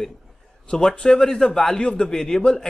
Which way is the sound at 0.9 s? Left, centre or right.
Left.